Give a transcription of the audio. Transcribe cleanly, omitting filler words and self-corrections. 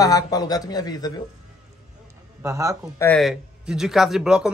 Barraco pra alugar, tu me avisa, viu? Barraco? É. De casa de bloco.